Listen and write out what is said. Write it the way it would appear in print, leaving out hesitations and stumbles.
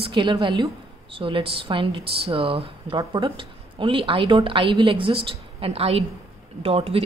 Scalar value. So let's find its dot product. Only I dot I will exist, and I dot with